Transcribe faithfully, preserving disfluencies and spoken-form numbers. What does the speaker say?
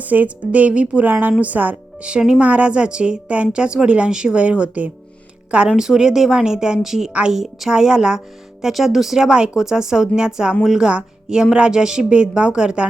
तसेच देवी पुराणानुसार शनी महाराजाचे त्यांच्याच वडिलांशी वैर होते, कारण सूर्यदेवाने त्यांची आई छायाला त्याच्या दुसऱ्या बायकोचा संज्ञाचा मुलगा यमराजाशी भेदभाव करताना.